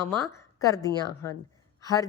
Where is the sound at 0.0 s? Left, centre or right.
Centre.